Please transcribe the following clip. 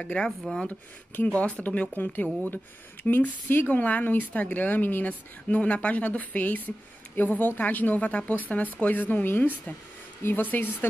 Gravando. Quem gosta do meu conteúdo, me sigam lá no Instagram, meninas, na página do Face. Eu vou voltar de novo a estar postando as coisas no Insta. E vocês estão